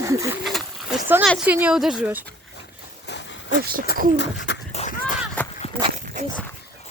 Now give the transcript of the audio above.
Wiesz co, nawet się nie uderzyłeś. Jeszcze kurwa. Jest.